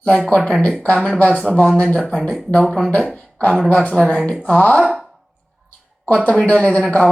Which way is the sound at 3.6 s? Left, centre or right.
Left.